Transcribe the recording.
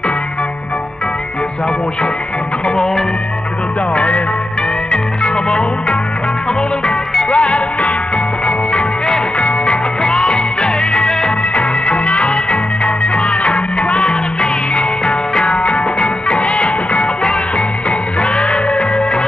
Yes, I want you. Come on, little darling. Come on, come on and cry to me. Yeah, come on, baby. Come on, come on and cry to me. Yeah, I wanna cry.